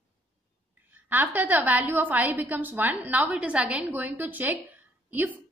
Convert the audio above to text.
After the value of I becomes 1, now it is again going to check if